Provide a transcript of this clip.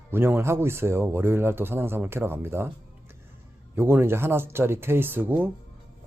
운영을 하고 있어요. 월요일 날 또 산양삼을 캐러 갑니다. 요거는 이제 하나짜리 케이스고.